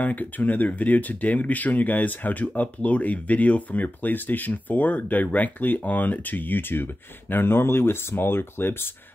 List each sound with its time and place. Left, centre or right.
0.0 s speech: left